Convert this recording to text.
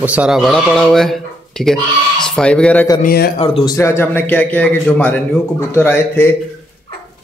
वो सारा बड़ा पड़ा हुआ है, ठीक है, सफाई वगैरह करनी है। और दूसरे आज हमने क्या किया है कि जो हमारे न्यू कबूतर आए थे।